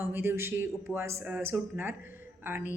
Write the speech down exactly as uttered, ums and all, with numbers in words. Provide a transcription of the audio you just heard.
नवमी दिवशी उपवास सुटणार आणि.